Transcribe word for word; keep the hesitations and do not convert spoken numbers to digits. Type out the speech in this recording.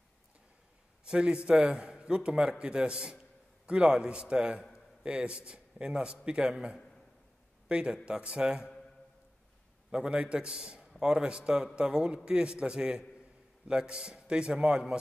Selliste jutumärkides külaliste Eest ennast pigem peidetakse, nagu näiteks arvestatav hulk eestlasi läks Teise maailma.